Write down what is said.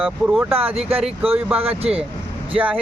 पुरवठा अधिकारी क विभागाचे जे आहेत.